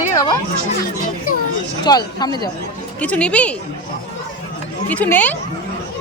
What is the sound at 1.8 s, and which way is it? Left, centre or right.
Speech, centre.